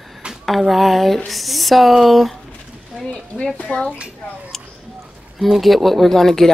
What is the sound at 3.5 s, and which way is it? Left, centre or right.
Speech, left.